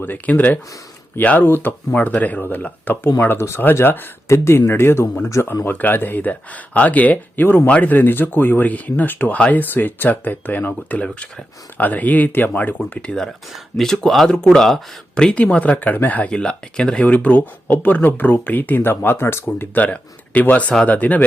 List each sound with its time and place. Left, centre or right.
0.0 s speech: left
1.5 s speech: left